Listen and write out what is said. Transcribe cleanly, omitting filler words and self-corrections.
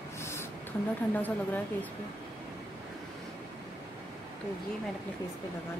ठंडा ठंडा सा लग रहा है फेस पे। तो ये मैंने अपने फेस पे लगा।